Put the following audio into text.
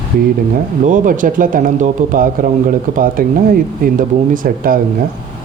வீடுங்க. லோ பட்ஜெட்டில் தென்னந்தோப்பு பார்க்குறவங்களுக்கு பார்த்தீங்கன்னா இந்த பூமி செட் ஆகுங்க.